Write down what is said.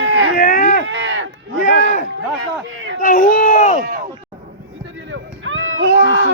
Є! Є! Та гол!